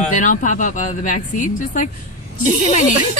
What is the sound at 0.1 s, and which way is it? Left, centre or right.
Speech, left.